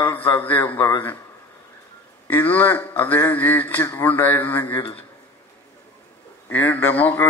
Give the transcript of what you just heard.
അദ്ദേഹം പറഞ്ഞു. ഇന്ന് അദ്ദേഹം ജീവിച്ചിട്ടുണ്ടായിരുന്നെങ്കിൽ ഈ ഡെമോക്രസി.